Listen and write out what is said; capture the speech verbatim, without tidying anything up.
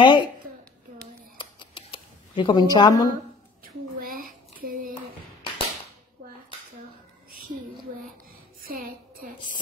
Ricominciamo. Uno, due, tre, quattro, cinque, sette.